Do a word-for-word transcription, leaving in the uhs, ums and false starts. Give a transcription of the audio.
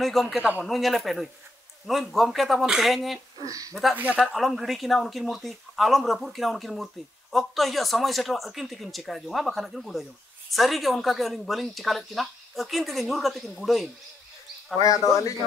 नुई गमके ताबन नुई ñele पे नुई नुई गमके ताबन तेहेኝ मेता दिnya थार आलम गिडी किना उनकिन मूर्ति आलम रपुद किना उनकिन मूर्ति। ओक्तो हिजुआ समय सेटरो अकिन तिकिन चिका जोंगा बाखान अकिन गुंडा जोंगा। सरी के उनका के अलिन बलिन चिका लेद किना अकिन तेगे nyur kate kin गुंडाइन। होय आदो अलिन।